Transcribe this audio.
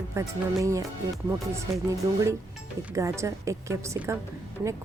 શાકભાજીમાં મેં અહીંયા એક મોટી સાઈઝની ડુંગળી, એક ગાજર, એક કેપ્સિકમ અને